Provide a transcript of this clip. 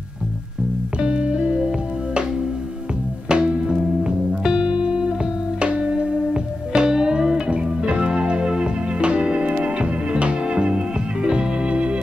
(no speech)